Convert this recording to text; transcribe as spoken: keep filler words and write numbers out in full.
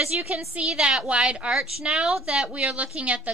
As you can see that wide arch now that we are looking at the